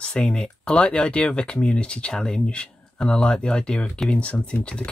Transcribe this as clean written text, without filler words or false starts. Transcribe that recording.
seen it. I like the idea of a community challenge, and I like the idea of giving something to the